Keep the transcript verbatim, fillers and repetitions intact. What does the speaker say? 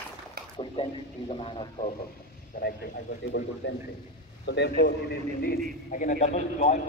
Could sense he's a man of purpose, that I, could, I was able to sense it. So therefore, it is indeed, again, a double joy.